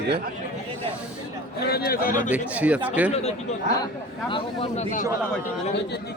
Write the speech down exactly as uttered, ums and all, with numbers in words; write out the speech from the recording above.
আমরা দেখছি আজকে।